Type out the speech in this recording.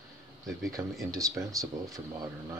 They've become indispensable for modern life.